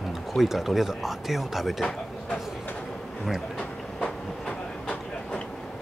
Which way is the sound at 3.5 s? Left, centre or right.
Centre.